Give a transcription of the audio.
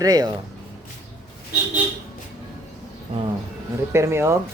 Dre, oh. Oh, repair mi og.